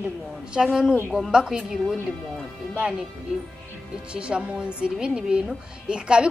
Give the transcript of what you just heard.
Muntu canke ntugomba kwigira uwundi muntu. Imana icisha mu nzira ibindi bintu.